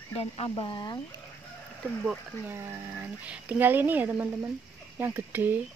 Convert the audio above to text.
Dan abang itu mboknya. Tinggal ini ya teman-teman, yang gede.